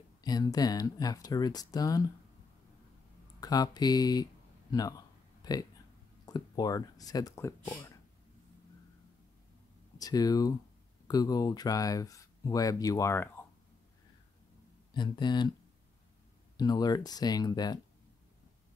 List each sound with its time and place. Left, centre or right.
0.2 s speech: centre
3.3 s speech: centre
9.9 s speech: centre
15.0 s speech: centre
16.5 s speech: centre